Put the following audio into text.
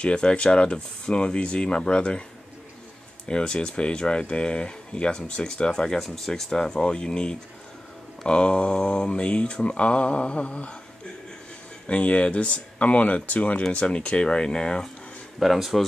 GFX, shout out to FluentVZ, my brother. Here's his page right there. He got some sick stuff. I got some sick stuff. All unique. All made from R. And yeah, this, I'm on a 270K right now, but I'm supposed